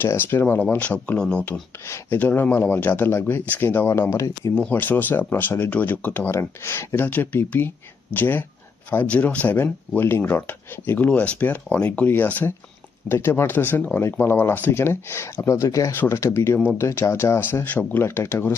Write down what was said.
Spare মালামাল সবগুলো নতুন। এই ধরনের মালামাল যাদের লাগবে স্ক্রিনে দেওয়া নাম্বারে ইমো হোয়াটসঅ্যাপ আছে, আপনার সাথে যোগাযোগ করতে পারেন। এটা হচ্ছে PPJ 507 welding rod. এগুলো স্পেয়ার অনেকগুলি আছে, দেখতে পারতেছেন অনেক মালামাল আছে এখানে। আপনাদেরকে ছোট একটা ভিডিওর মধ্যে যা যা আছে সবগুলো একটা একটা করে।